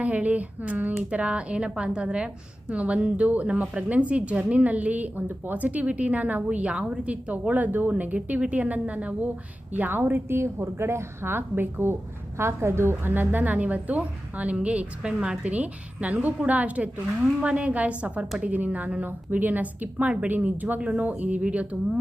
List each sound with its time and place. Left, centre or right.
0.0 s a woman's voice: right
9.7 s a woman's voice: right
10.3 s a woman's voice: right
11.3 s a woman's voice: right
12.4 s a woman's voice: right